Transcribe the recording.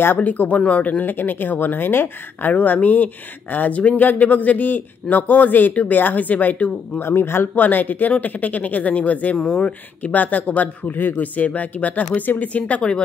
বেয়া বুলি ক'ব নোৱাৰোঁ, তেনেহ'লে কেনেকৈ হ'ব, নহয়নে? আৰু আমি জুবিন গাৰ্গদেৱক যদি নকওঁ যে এইটো বেয়া হৈছে বা এইটো আমি ভাল পোৱা নাই, তেতিয়ানো তেখেতে কেনেকৈ জানিব যে মোৰ কিবা এটা ক'ৰবাত ভুল হৈ গৈছে বা কিবা এটা হৈছে বুলি চিন্তা কৰিব।